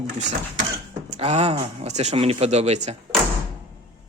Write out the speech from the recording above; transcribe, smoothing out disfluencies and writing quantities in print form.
Буся. А, оце що мені подобається.